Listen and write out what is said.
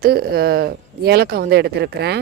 ஏலக்காய் வந்து எடுத்துருக்கிறேன்.